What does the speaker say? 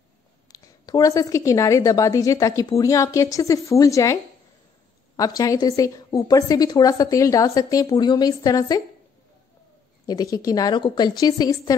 थोड़ा सा इसके किनारे दबा दीजिए ताकि पूड़ियां आपकी अच्छे से फूल जाएं। आप चाहें तो इसे ऊपर से भी थोड़ा सा तेल डाल सकते हैं पूड़ियों में इस तरह से। ये देखिए, किनारों को कलचे से इस तरह।